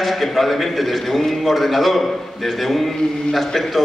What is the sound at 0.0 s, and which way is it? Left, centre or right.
A man's voice, centre.